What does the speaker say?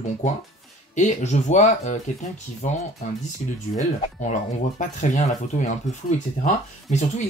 Bon Coin. Et je vois quelqu'un qui vend un disque de duel. Alors on voit pas très bien, la photo est un peu floue, etc. Mais surtout, il